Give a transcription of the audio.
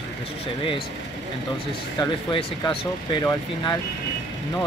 De sus CVs. Entonces tal vez fue ese caso, pero al final no.